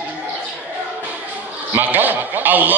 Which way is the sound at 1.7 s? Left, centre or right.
Right.